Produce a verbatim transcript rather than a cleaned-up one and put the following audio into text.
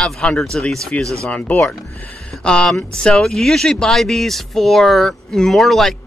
Hundreds of these fuses on board. Um, so you usually buy these for more like